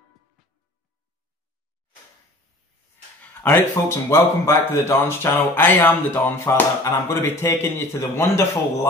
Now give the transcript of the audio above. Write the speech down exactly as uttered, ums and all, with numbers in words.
Alright folks, and welcome back to the Don's channel. I am the Don Father, and I'm going to be taking you to the wonderful